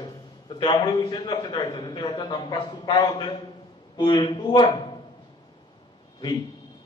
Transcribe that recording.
तर त्यामुळे विशेष लक्ष द्यायचं, नाही तर याच्यात हमखास काय होतंय? 2 into 1 3.